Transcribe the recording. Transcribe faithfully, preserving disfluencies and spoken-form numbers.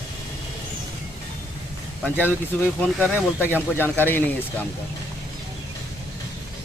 पंचायत में किसी को भी फ़ोन कर रहे हैं, बोलता है कि हमको जानकारी ही नहीं है इस काम का।